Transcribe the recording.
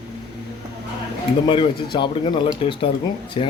இந்த மாதிரி வச்சு சாப்பிடுங்க, நல்லா டேஸ்ட்டாக இருக்கும்.